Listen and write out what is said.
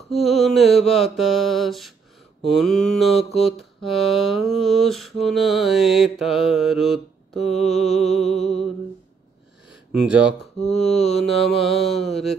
বাতাস অন্য কোথাও শোনায় তার উত্তর। যখন আমার।